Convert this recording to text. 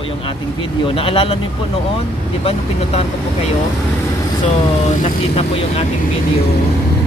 Yung ating video. Naalala niyo po noon, di ba, nung pinuntahan ko po kayo? So, nakita po yung ating video.